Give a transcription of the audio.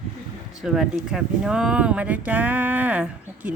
สวัสดีค่ะพี่น้อง มาเด้อจ้า มากิน